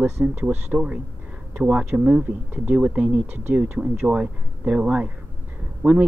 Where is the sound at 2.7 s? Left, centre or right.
Centre.